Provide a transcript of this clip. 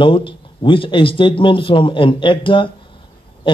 Note with a statement from an actor.